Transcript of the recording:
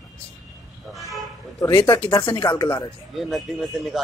हाँ। तो रेता किधर से निकाल के ला रहे थे? ये नदी में से निकाल।